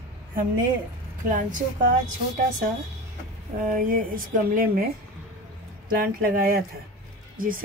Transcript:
हमने क्लांचो का छोटा सा ये इस गमले में प्लांट लगाया था, जिसे।